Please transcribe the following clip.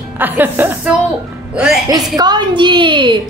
It's so. It's congee.